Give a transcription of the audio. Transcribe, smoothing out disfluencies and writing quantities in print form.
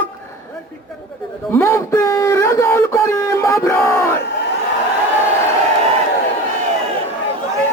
Mufti Rezaul Karim Abrar.